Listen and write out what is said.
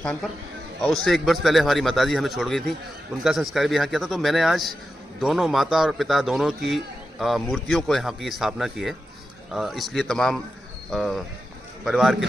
स्थान पर, और उससे एक वर्ष पहले हमारी माताजी हमें छोड़ गई थी, उनका संस्कार भी यहाँ किया था। तो मैंने आज दोनों माता और पिता दोनों की मूर्तियों को यहाँ की स्थापना की है। इसलिए तमाम परिवार के।